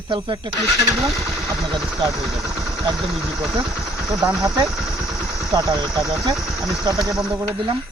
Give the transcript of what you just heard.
সেলফে একটা ক্লিক করে দিলাম, আপনার গাড়ি স্টার্ট হয়ে যাবে। একদম ইজি প্রসেস। তো ডান হাতে স্টার্টারের কাজ আছে, আমি স্টার্টারকে বন্ধ করে দিলাম।